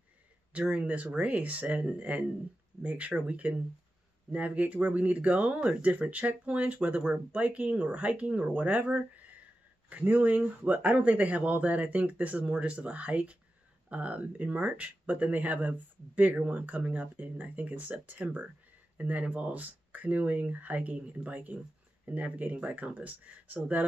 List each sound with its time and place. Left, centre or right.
0.5 s speech: right